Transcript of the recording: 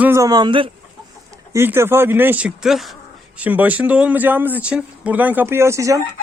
Uzun zamandır ilk defa güneş çıktı. Şimdi başında olmayacağımız için buradan kapıyı açacağım.